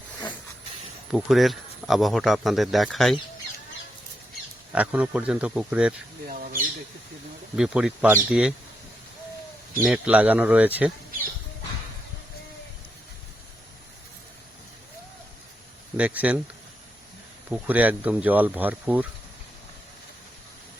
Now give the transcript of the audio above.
পুকুরের আবহাওয়াটা আপনাদের দেখাই। এখনো পর্যন্ত পুকুরের বিপরীত পাড় দিয়ে নেট লাগানো রয়েছে। দেখছেন পুকুরে একদম জল ভরপুর।